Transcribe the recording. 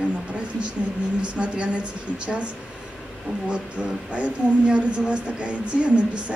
На праздничные дни, несмотря на тихий час. Вот. Поэтому у меня родилась такая идея написать.